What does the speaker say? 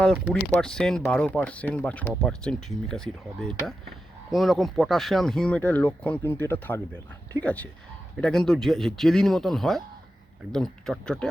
20%, 12% বা 6% humic acid হবে। এটা কোনো রকম পটাশিয়াম হিউমেটের লক্ষণ কিন্তু এটা থাকবে না, ঠিক আছে। এটা কিন্তু জেলির মতন হয়, একদম চটচটে।